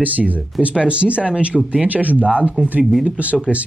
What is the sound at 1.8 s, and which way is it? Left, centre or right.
Speech, right.